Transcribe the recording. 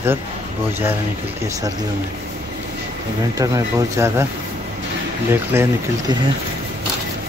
इधर बहुत ज़्यादा निकलती है सर्दियों में, विंटर में बहुत ज़्यादा ब्लैक फ्लाई निकलती है।